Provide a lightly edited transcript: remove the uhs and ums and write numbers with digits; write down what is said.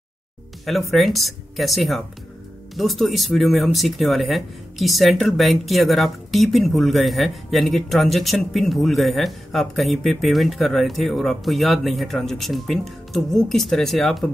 Hello friends, कैसे हैं आप? दोस्तों, इस वीडियो में हम सीखने वाले हैं कि सेंट्रल बैंक की अगर आप टी पिन भूल गए हैं, यानी कि ट्रांजैक्शन पिन भूल गए हैं, आप कहीं पे पेमेंट कर रहे थे और आपको याद नहीं है ट्रांजैक्शन पिन, तो वो किस तरह से आप